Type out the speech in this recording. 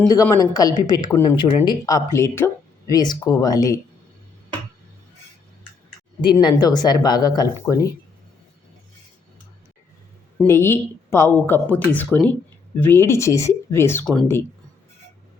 ముందుగా మనం కలిపి పెట్టుకున్నాం చూడండి, ఆ ప్లేట్లో వేసుకోవాలి. దీన్ని అంతా ఒకసారి బాగా కలుపుకొని నెయ్యి పావు కప్పు తీసుకొని వేడి చేసి వేసుకోండి.